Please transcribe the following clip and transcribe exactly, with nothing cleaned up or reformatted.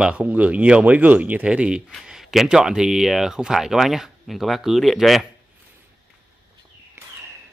Mà không gửi nhiều mới gửi như thế thì kén chọn thì không phải các bác nhé. Nên các bác cứ điện cho em.